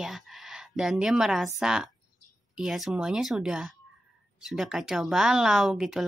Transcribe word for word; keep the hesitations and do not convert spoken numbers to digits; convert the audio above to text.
Ya, dan dia merasa ya semuanya sudah sudah kacau balau gitu.